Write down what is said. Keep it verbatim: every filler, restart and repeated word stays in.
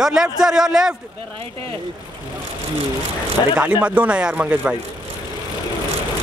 Your left sir, your left. Right है। अरे गाली मत दो ना यार मंगेश भाई।